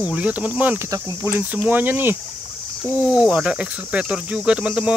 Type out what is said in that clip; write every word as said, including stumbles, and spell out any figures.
Lihat teman-teman, kita kumpulin semuanya nih. Uh, ada ekskavator juga teman-teman.